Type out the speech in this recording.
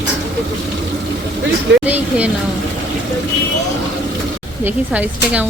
এই খেয়ে নাও, দেখি সাইজটা কেমন।